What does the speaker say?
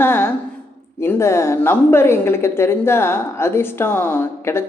இந்த நம்பர் எங்களுக்கு தெரிஞ்சால் அதிர்ஷ்டம்.